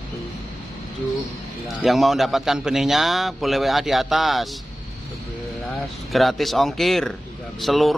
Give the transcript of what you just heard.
7, 8, Yang mau mendapatkan benihnya boleh WA di atas. 11, Gratis ongkir seluruh.